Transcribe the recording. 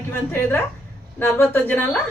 ಅಂತ ಹೇಳಿದ್ರೆ 41 ಜನ ಅಲ್ಲ.